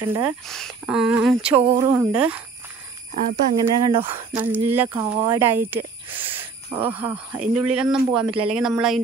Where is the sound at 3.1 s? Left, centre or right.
Centre.